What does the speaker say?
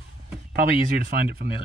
Probably easier to find it from the other